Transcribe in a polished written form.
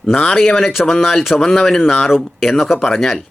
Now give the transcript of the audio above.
നാറിയവനെ ചുമന്നാൽ ചുമന്നവനും നാറും എന്നൊക്കെ പറഞ്ഞാൽ.